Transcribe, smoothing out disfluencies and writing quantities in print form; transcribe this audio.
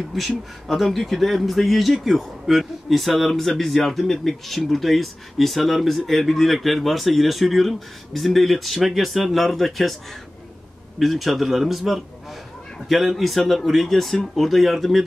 Gitmişim. Adam diyor ki de evimizde yiyecek yok. İnsanlarımıza biz yardım etmek için buradayız. İnsanlarımızın eğer bir dilekleri varsa yine söylüyorum. Bizimle iletişime gelsinler. Narlı'da KESK bizim çadırlarımız var. Gelen insanlar oraya gelsin. Orada yardım edelim.